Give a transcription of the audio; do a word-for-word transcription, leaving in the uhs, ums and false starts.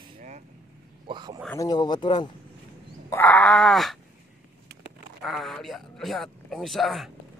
Wah, kemana nya babaturan? Wah. Ah, lihat, lihat pemirsa.